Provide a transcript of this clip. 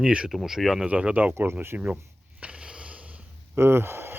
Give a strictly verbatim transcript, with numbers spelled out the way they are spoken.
Тому що я не заглядав кожну сім'ю. Е,